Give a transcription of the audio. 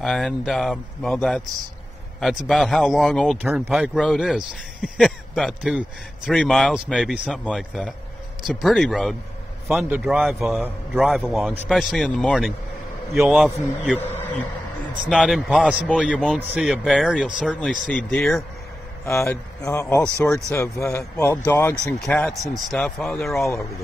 And, well, that's about how long Old Turnpike Road is. About 2-3 miles, maybe, something like that. It's a pretty road, fun to drive along, especially in the morning. You'll often, it's not impossible you won't see a bear. You'll certainly see deer, all sorts of, well, dogs and cats and stuff. Oh, they're all over the